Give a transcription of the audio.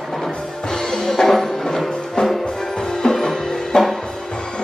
(no speech)